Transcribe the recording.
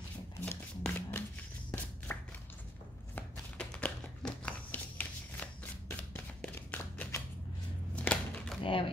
There.